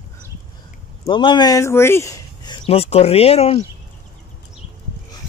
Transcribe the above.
No mames, güey. Nos corrieron.